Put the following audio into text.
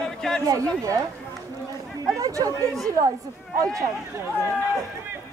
Yeah, you were. And I tried things you like, so I tried to.